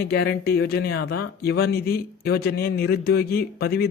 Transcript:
Guarantee ಯೋಜನೆಯಾದ ಯುವ ನಿಧಿ ಯೋಜನೆ ನಿರುದ್ಯೋಗಿ.